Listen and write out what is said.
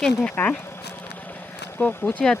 Keej nteg qaav. Kuv tsis yog